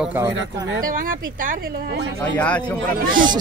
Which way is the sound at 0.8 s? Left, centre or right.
Right.